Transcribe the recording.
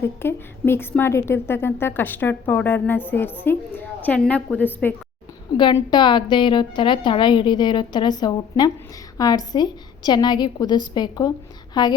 ಅದಕ್ಕೆ mix ಮಾಡಿಟ್ಟಿರ್ತಕ್ಕಂಥ custard ಪೌಡರ್ನ ಸೇರಿಸಿ ಚೆನ್ನಾಗಿ ಕುದಿಸ್ಬೇಕು. ಗಂಟು ಆಗದೆ ಇರೋ ಥರ, ತಳ ಹಿಡಿದೇ ಇರೋ ಥರ ಸೌಟನ್ನ ಆಡಿಸಿ ಚೆನ್ನಾಗಿ ಕುದಿಸ್ಬೇಕು. ಹಾಗೆ.